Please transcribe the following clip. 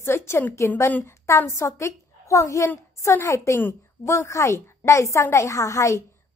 Giữa Trần Kiến Bân, Tam Xoa Kích, Hoàng Hiên, Sơn Hải Tình, Vương Khải, Đại Giang Đại Hà Hải.